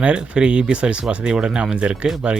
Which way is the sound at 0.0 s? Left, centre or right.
Right.